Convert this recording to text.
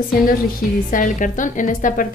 Haciendo es rigidizar el cartón. En esta parte